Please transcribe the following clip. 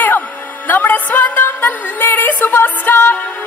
നമ്മുടെ സ്വന്തം lady super star.